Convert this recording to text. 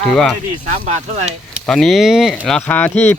ถือว่า ดี3 บาทเท่าไหร่ ตอนนี้ราคาที่